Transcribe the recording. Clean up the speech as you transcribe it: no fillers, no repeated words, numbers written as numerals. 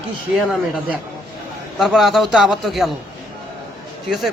কি সে না মেয়েটা দেখ। তারপর আতা হতে আবার তো গেল, ঠিক আছে।